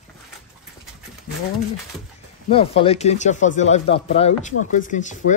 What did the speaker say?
Olha. Não, eu falei que a gente ia fazer live da praia. A última coisa que a gente foi